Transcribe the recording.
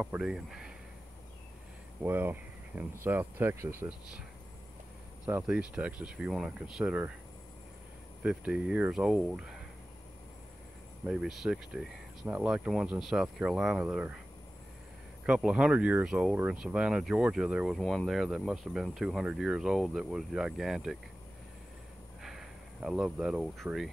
Property, and well, in South Texas, it's Southeast Texas, if you want to consider 50 years old, maybe 60. It's not like the ones in South Carolina that are a couple of hundred years old, or in Savannah, Georgia, there was one there that must have been 200 years old that was gigantic. I love that old tree.